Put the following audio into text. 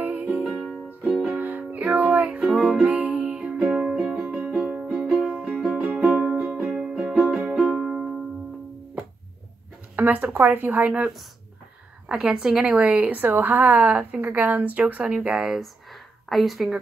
You wait for me. I messed up quite a few high notes. I can't sing anyway, so haha, finger guns, jokes on you guys. I use finger